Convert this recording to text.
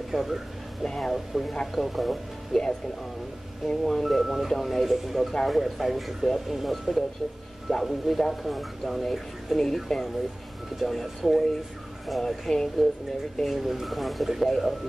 Public and have free hot cocoa. We're asking anyone that want to donate, they can go to our website, which is debinktnotesproductions.weebly.com, to donate for needy families. You can donate toys, canned goods, and everything when you come to the day of the